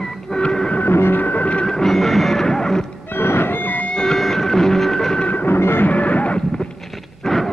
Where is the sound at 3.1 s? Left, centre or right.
Left.